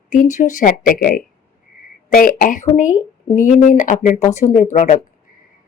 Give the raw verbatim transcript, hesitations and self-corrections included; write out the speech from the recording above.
তিনশো ষাট টাকায়। তাই এখনই নিয়ে নেন আপনার পছন্দের প্রোডাক্ট।